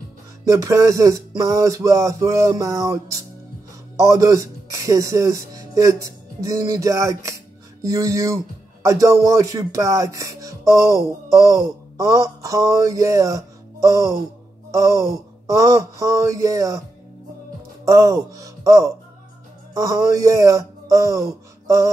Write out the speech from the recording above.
The presents, might as well throw them out. All those kisses, it's me back. You, I don't want you back. Oh, oh, uh-huh, yeah. Oh, oh, uh-huh, yeah. Oh, oh, uh-huh, yeah. Oh, oh.